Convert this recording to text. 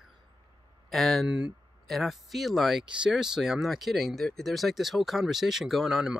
And I feel like, seriously, I'm not kidding, there's like this whole conversation going on in